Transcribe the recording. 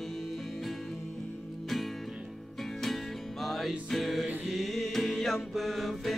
Mai se yi yang pe.